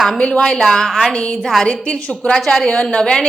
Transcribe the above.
सामील व्हायला आणि झारीतील शुक्राचार्य नव्याने.